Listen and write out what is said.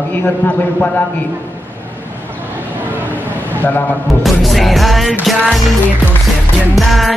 Mag-ingat po kayo palagi. Salamat po sa inyo. Konsehal Jan Nieto, Sir Jan.